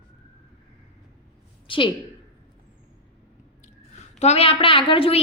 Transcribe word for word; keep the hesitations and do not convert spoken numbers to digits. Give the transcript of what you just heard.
છે. તો હવે આપણે આગળ જોઈએ.